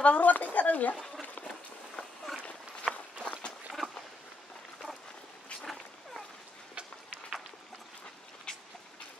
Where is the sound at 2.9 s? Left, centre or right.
Right.